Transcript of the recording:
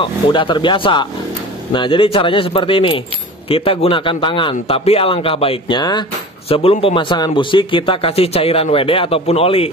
Udah terbiasa. Nah, jadi caranya seperti ini. Kita gunakan tangan, tapi alangkah baiknya sebelum pemasangan busi kita kasih cairan WD ataupun oli.